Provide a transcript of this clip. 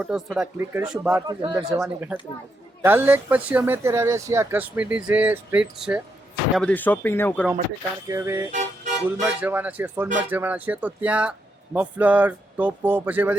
Photos થોડા click કરીશું બહારથી જ, અંદર જવાની ગણતરી નથી. દાલ લેક પછી અમે અત્યારે આવ્યા છીએ આ કાશ્મીરની જે સ્ટ્રીટ છે ત્યાં બધી શોપિંગ ને એવું કરવા માટે, કારણ કે હવે ગુલમર્ગ જવાના છે, સોનમર્ગ જવાના છે, તો ત્યાં મફલર, ટોપો, પછી બધી.